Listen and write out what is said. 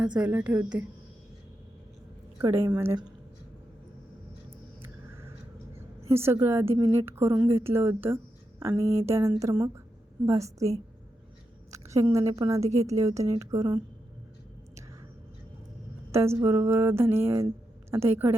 भाजायला ठेवते कढईमध्ये. हे सगळं आधी मी नीट करून घेतलं होतं आणि त्यानंतर मग भाजते. शेंगदाणे पण आधी घेतले होते नीट करून. त्याचबरोबर धने, आता हे खडे.